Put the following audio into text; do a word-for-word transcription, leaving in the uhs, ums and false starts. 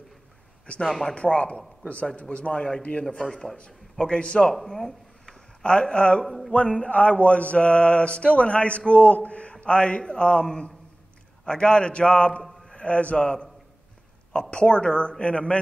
It's not my problem, because it was my idea in the first place. Okay, so I, uh, when I was uh, still in high school, I, um, I got a job as a, a porter in a men's